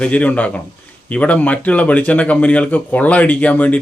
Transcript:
സാഹചര്യം ഉണ്ടാക്കണം. ഇവിടെ മറ്റുള്ള വെളിച്ചെണ്ണ കമ്പനികൾക്ക് കൊള്ളയടിക്കാൻ വേണ്ടി.